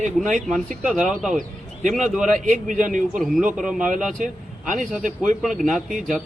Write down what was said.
ગુનાહિત માનસિકતા ધરાવતા હોય તેમના દ્વારા એકબીજાની ઉપર હુમલો કરવામાં આવેલા છે. આની સાથે કોઈ પણ જ્ઞાતિ જાતિ.